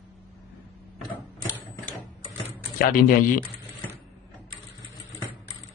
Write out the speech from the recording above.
加0.1。